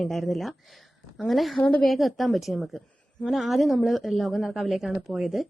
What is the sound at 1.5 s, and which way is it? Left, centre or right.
Speech, left.